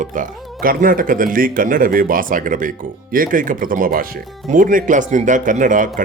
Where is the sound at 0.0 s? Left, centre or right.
Right.